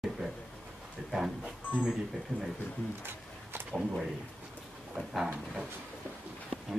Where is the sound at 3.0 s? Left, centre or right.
Right.